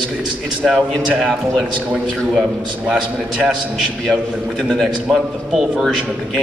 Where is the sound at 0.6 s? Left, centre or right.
Centre.